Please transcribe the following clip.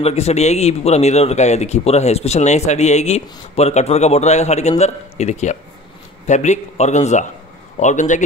Work की साड़ी आएगी, ये भी पूरा मिरर वर्क आएगा। देखिए पूरा है स्पेशल नई साड़ी आएगी, पूरा कटवर्क का बॉर्डर आएगा साड़ी के अंदर। ये देखिए आप, फैब्रिक ऑर्गेन्जा, organza की।